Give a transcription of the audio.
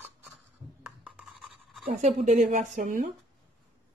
Sa se poud elevasyon m nan.